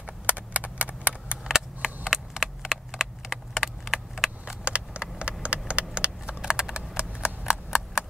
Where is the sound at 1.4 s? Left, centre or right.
Centre.